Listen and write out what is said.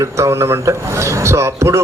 ఉన్నామంటే సో అప్పుడు.